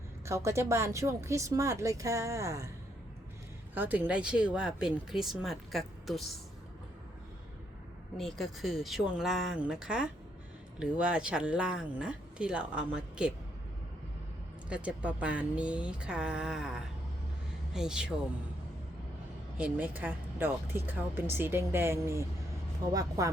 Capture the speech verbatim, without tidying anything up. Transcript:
เขาก็จะบานช่วงคริสต์มาสเลยค่ะ เขาถึงได้ชื่อว่าเป็นคริสต์มาสกักตุส นี่ก็คือช่วงล่างนะคะ หรือว่าชั้นล่างนะ ที่เราเอามาเก็บ ก็จะประมาณนี้ค่ะ ให้ชม เห็นไหมคะ ดอกที่เขาเป็นสีแดงๆนี่ เพราะว่าความ